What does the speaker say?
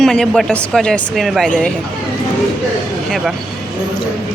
म्हणजे butterscotch ice cream आहे bye the way. हे बा.